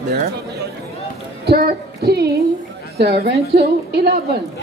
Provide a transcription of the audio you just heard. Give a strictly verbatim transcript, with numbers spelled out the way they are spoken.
There. thirteen serving to eleven.